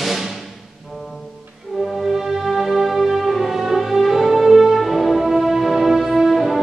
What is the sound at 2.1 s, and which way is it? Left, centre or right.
Music, centre.